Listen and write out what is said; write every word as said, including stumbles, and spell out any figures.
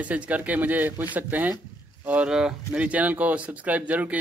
Message करके मुझे पूछ सकते हैं। और मेरी चैनल को सब्सक्राइब जरूर कीजिए।